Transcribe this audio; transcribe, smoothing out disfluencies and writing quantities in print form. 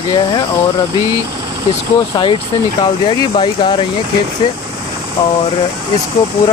गया है और अभी इसको साइड से निकाल दिया कि बाइक आ रही है खेत से, और इसको पूरा।